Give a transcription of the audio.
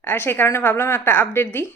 সেই কারণে ভাবলাম একটা আপডেট দিই।